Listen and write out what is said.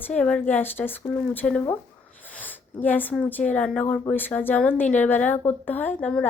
এবার গ্যাস ট্যাসগুলো মুছে নেব। গ্যাস মুছে রান্নাঘর পরিষ্কার, যেমন দিনের বেলা করতে হয় তেমন।